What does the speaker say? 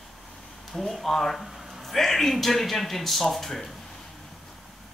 Who are very intelligent in software.